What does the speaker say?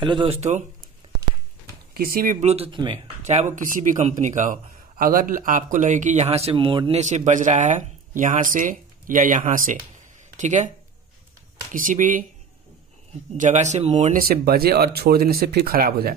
Hello दोस्तों, किसी भी ब्लूटूथ में, चाहे वो किसी भी कंपनी का हो, अगर आपको लगे कि यहाँ से मोड़ने से बज रहा है, यहाँ से या यहाँ से, ठीक है, किसी भी जगह से मोड़ने से बजे और छोड़ देने से फिर ख़राब हो जाए।